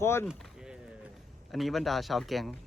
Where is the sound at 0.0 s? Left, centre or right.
Centre.